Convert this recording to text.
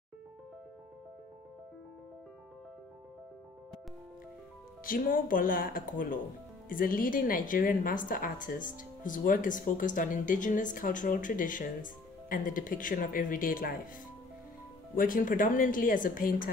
Jimoh Bola Akolo is a leading Nigerian master artist whose work is focused on indigenous cultural traditions and the depiction of everyday life. Working predominantly as a painter